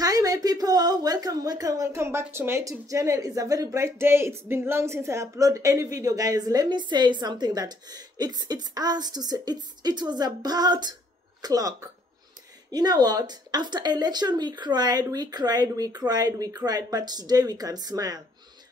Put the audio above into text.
Hi my people, welcome, welcome, welcome back to my YouTube channel. It's a very bright day. It's been long since I upload any video, guys. Let me say something that it's us to say. It was about clock. You know what? After election, we cried, we cried, we cried, we cried, but today we can smile.